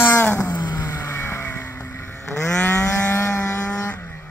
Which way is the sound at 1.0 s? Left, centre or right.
Left.